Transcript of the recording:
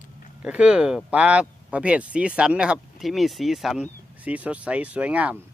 ก็คือปลาประเภทสีสันนะครับ ที่มีสีสัน สีสดใสสวยงาม